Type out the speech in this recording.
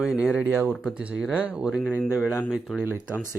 நேரடியாக உற்பத்தி செய்கிற ஒருங்கிணைந்த வேளாண்மை தொழிலைத்தான்.